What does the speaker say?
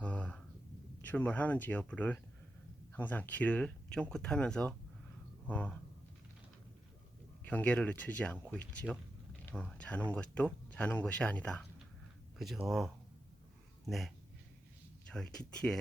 출몰하는지 여부를 항상 귀를 쫑긋하면서 경계를 늦추지 않고 있지요. 자는 것도 자는 것이 아니다. 그죠? 네, 저희 키티의.